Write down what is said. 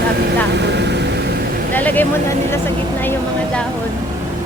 Dami dahon. Lalagay muna nila sa gitna yung mga dahon.